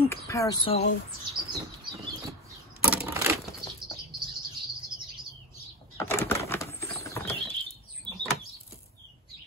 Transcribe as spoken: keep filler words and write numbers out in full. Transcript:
Parasol.